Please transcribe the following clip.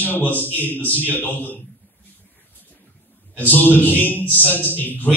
Was in the city of Dothan. And so the king sent a great